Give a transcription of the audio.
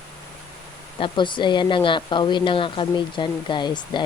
Tapos ayan na nga, pauwi na nga kami dyan guys. Dahil